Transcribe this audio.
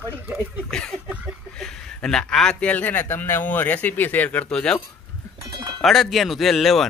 અને આ તેલ છે ને, તમને હું રેસીપી શેર કરતો જાઉં. અડદિયાનું તેલ લેવાનું.